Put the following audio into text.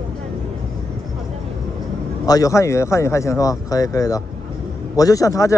啊，有汉语，汉语还行是吧？可以可以的。我就像他这。